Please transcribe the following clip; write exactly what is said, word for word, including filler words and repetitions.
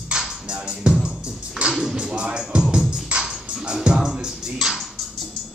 Now you know. Y O. I found this D.